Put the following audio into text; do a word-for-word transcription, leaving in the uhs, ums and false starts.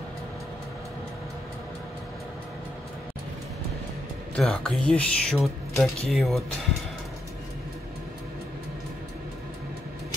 Так, есть еще вот такие вот.